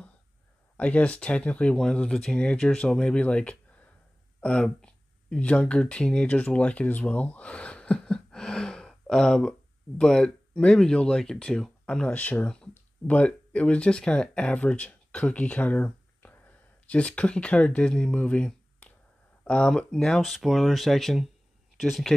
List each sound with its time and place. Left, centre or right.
0.7 s speech: centre
12.4 s a sound: centre
13.1 s speech: centre